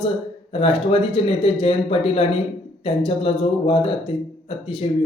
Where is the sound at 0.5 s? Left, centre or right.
Left.